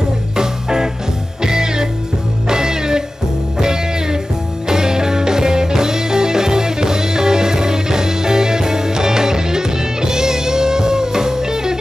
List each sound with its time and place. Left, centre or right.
0.4 s music: right